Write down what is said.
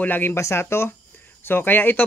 Laging basa to. So kaya ito.